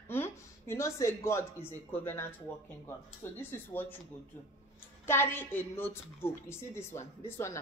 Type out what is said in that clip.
You know say God is a covenant working God. So this is what you go do. Carry a notebook. You see this one? This one.